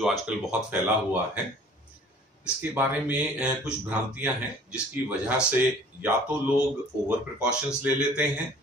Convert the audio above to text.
जो आजकल बहुत फैला हुआ है, इसके बारे में कुछ भ्रांतियां हैं जिसकी वजह से या तो लोग ओवर प्रिकॉशंस ले लेते हैं।